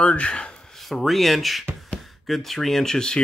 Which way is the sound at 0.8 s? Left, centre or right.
Centre.